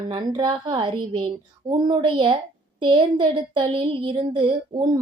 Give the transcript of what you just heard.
நன்றாக அறிவேன். உன்னுடைய தேர்ந்தெடுத்தலில் இருந்து உன்.